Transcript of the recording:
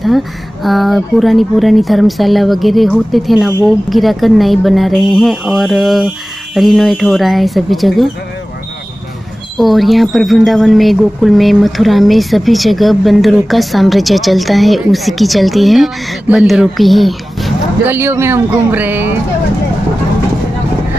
था। पुरानी पुरानी धर्मशाला वगैरह होते थे ना, वो गिरा कर नई बना रहे हैं और रिनोवेट हो रहा है सभी जगह। और यहाँ पर वृंदावन में, गोकुल में, मथुरा में सभी जगह बंदरों का साम्राज्य चलता है, उसी की चलती है बंदरों की ही। गलियों में हम घूम रहे हैं।